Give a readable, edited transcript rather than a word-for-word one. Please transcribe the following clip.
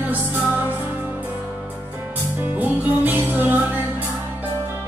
Lo so, un gomitolo nel.